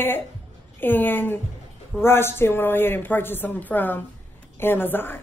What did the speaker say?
And rushed and went on ahead and purchased them from Amazon.